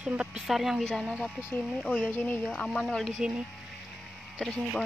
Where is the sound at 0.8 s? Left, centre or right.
Centre.